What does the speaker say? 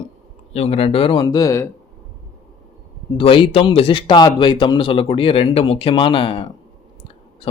இவங்க ரெண்டு பேரும் வந்து துவைத்தம் விசிஷ்டாத்வைத்தம்னு சொல்லக்கூடிய ரெண்டு முக்கியமான.